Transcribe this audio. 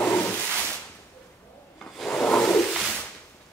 (no speech)